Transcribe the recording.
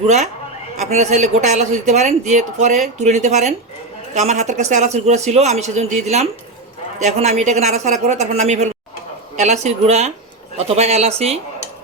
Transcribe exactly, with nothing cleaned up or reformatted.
গুঁড়া। আপনারা চাইলে গোটা এলাচও দিতে পারেন, দিয়ে পরে তুলে নিতে পারেন। তো আমার হাতের কাছে এলাচের গুঁড়া ছিল, আমি সেজন্য দিয়ে দিলাম। তো এখন আমি এটাকে নাড়াচাড়া করে তারপর নামিয়ে ফেলবো। এলাচির গুঁড়া অথবা এলাচি।